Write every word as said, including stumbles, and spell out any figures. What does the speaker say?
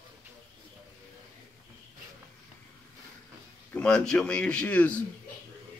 Come on, show me your shoes.